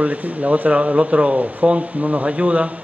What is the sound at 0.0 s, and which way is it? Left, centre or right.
A woman's voice, right.